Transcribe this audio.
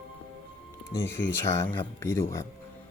นี่คือช้างครับพี่ดูครับ